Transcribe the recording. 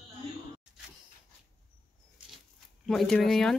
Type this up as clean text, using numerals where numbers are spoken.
What are you doing, Ayan?